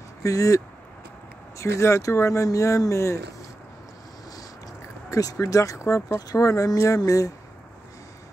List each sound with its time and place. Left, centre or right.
0.2 s speech: left
1.6 s speech: left
5.1 s speech: left